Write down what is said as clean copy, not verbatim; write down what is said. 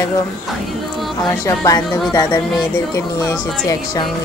আমার সব বান্ধবী দাদার মেয়েদেরকে নিয়ে এসেছি একসঙ্গে।